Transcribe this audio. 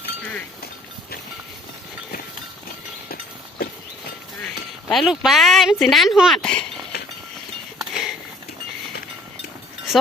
ไปลูกไป มันสินานฮอด